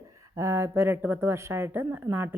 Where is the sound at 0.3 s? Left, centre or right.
Centre.